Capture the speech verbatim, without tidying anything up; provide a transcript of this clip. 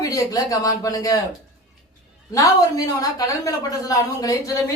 வீடியோக்களை கமெண்ட் பண்ணுங்க. நான் ஒரு மீனவனா கடல் மேல பட்ட சில அனுபவங்களையும் சில மீன்.